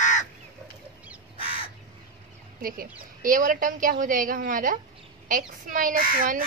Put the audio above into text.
देखिए ये वाला टर्म क्या हो जाएगा हमारा, x minus 1।